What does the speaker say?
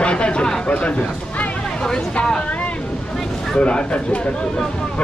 来等一下，我等一下。好啦，等一下，等一下，等一下。